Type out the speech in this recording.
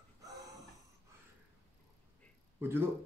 我觉得。